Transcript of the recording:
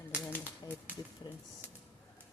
Height difference.